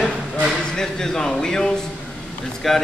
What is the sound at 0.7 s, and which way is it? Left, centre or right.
A man's voice, centre.